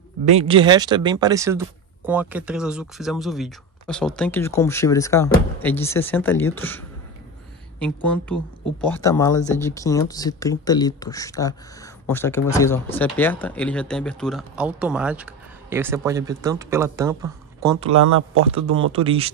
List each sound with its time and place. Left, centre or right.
0.2 s speech: centre
7.8 s speech: centre
18.0 s speech: right
18.9 s speech: centre